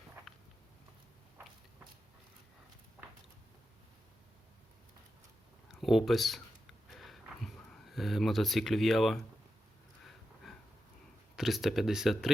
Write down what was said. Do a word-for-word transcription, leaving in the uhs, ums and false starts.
Опис е, мотоциклів Ява триста п'ятдесят три.